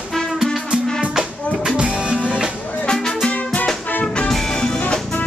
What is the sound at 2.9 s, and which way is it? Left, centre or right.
Music, centre.